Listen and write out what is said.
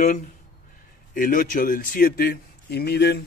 El 8 del 7 y miren.